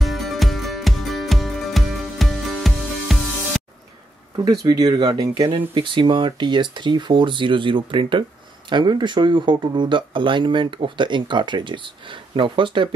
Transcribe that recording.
Today's video regarding Canon Pixma TS3400 printer. I'm going to show you how to do the alignment of the ink cartridges. Now first step